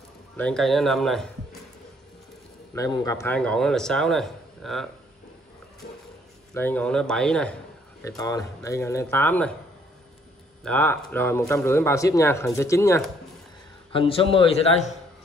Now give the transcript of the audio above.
Đây cây nó 5 này. Đây một cặp hai ngọn nó là 6 này. Đó. Đây ngọn nó 7 này, cây to này, đây ngọn nó 8 này. Đó, rồi 150 bao ship nha, hình số 9 nha. Hình số 10 thì đây.